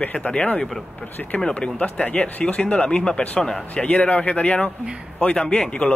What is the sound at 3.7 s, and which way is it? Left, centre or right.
Speech, left.